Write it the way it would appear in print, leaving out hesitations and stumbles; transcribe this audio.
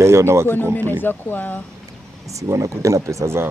Hiyo na wakicomplain. Economy inaweza kuwa Si wanakuja na pesa zao.